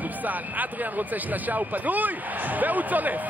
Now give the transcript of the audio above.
כדורסל, אדריאן רוצה שלשה, הוא פנוי, והוא צולף.